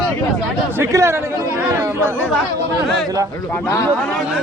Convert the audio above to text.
సిగ్గులేరా?